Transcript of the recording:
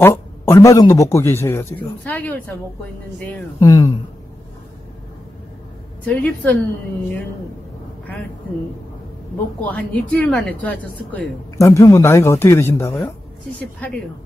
얼마 정도 먹고 계세요, 지금? 지금 4개월 차 먹고 있는데요. 전립선 하여튼 먹고 한 일주일 만에 좋아졌을 거예요. 남편분 나이가 어떻게 되신다고요? 78이요.